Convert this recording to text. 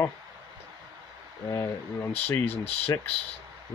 We're on season 6.